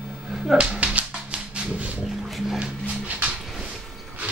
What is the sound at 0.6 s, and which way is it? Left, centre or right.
Music, right.